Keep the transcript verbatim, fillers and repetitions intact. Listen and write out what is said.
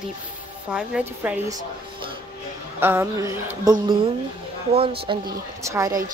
The Five Nights at Freddy's um, balloon ones and the tie-dye.